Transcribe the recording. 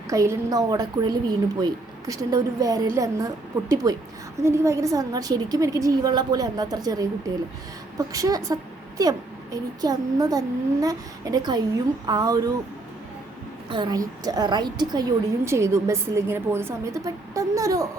കയ്യിൽ നിന്ന് ഓടക്കുഴൽ വീണു പോയി. കൃഷ്ണന്റെ ഒരു വിരൽ അന്ന് പൊട്ടിപ്പോയി. അതെനിക്ക് ഭയങ്കര സങ്കടം. ശരിക്കും എനിക്ക് ജീവനുള്ള പോലെ അന്ന് അത്ര ചെറിയ കുട്ടികൾ. പക്ഷെ സത്യം എനിക്ക് അന്ന് തന്നെ എന്റെ കയ്യും ആ ഒരു റൈറ്റ് കൈ ഒടിയും ചെയ്തു. ബസ്സിലിങ്ങനെ പോകുന്ന സമയത്ത് പെട്ടെന്നൊരു.